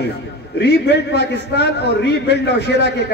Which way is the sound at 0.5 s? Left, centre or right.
Left.